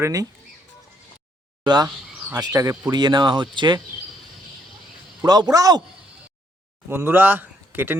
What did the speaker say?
নি। হাঁসটাকে পুড়িয়ে নেওয়া হচ্ছে। পুড়াও পুড়াও বন্ধুরা, কেটে।